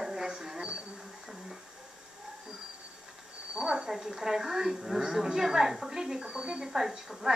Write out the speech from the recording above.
Красиво. Вот такие красивые. Ну, все. Где, Вань, погляди-ка, погляди пальчиком.